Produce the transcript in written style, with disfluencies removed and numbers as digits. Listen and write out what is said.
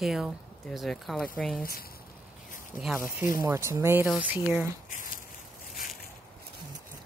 Kale, there's our collard greens. We have a few more tomatoes here.